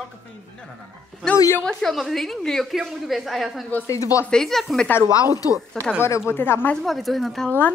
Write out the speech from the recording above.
Eu falei, não, não, não, não. Não, e eu assim, eu não avisei ninguém. Eu queria muito ver a reação de vocês. Vocês já comentaram alto. Só que agora eu vou tentar mais uma vez. O Renan tá lá.